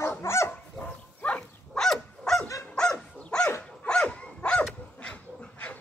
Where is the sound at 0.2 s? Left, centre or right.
Left.